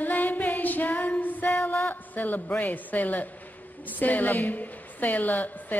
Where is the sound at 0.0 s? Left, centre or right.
Left.